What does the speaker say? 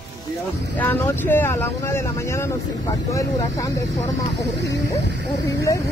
Anoche a la 1 de la mañana nos impactó el huracán de forma horrible, horrible.